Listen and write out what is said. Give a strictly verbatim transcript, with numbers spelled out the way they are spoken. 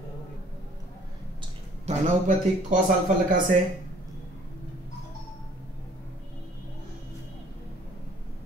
તો આના ઉપરથી કોસ આલ્ફા લખાશે.